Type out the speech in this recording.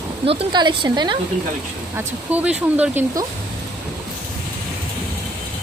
নতুন কালেকশন, তাই না? নতুন কালেকশন। আচ্ছা, খুবই সুন্দর কিন্তু।